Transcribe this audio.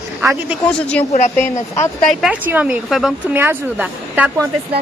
Aqui tem conjuntinho por apenas... Ah, tu tá aí pertinho, amigo. Foi bom que tu me ajuda. Tá quanto esse daqui?